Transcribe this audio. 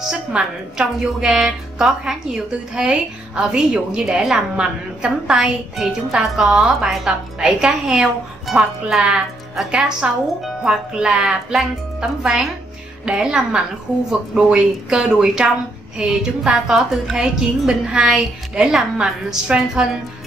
Sức mạnh trong yoga có khá nhiều tư thế, ví dụ như để làm mạnh cánh tay thì chúng ta có bài tập đẩy cá heo hoặc là cá sấu hoặc là plank tấm ván. Để làm mạnh khu vực đùi, cơ đùi trong thì chúng ta có tư thế chiến binh 2. Để làm mạnh strengthen.